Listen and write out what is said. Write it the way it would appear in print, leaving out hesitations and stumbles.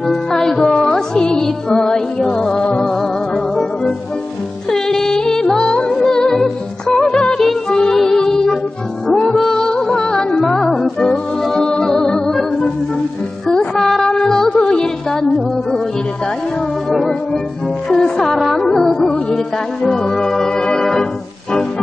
알고 싶어요. 틀림없는 송각인지 궁금한 마음뿐. 그 사람 누구일까 누구일까요? 그 사람 누구일까요?